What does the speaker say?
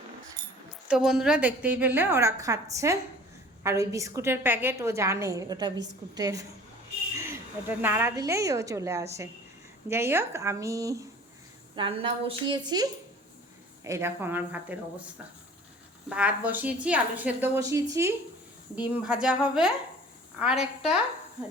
তো বন্ধুরা দেখতেই পেলে ওরা খাচ্ছে। আর ওই বিস্কুটের প্যাকেট ও জানে ওটা বিস্কুটের, ওটা নাড়া দিলেই ও চলে আসে। যাই হোক, আমি রান্না বসিয়েছি। এই দেখো আমার ভাতের অবস্থা। ভাত বসিয়েছি, আলু সেদ্ধ বসিয়েছি, ডিম ভাজা হবে, আর একটা।